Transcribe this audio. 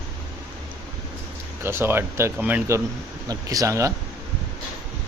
कसं वाटतं कमेंट करून नक्की सांगा.